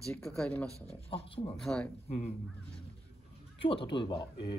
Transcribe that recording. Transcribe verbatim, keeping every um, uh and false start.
実家帰りましたね。あ、そうなんですか。はい。うん。今日は例えば、え